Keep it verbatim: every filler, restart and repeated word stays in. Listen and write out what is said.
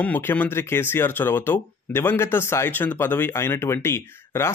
ముఖ్యమంత్రి కేసీఆర్ చొరవతో దివంగత సాయిచంద్ పదవి అయినటువంటి రాష్ట్ర.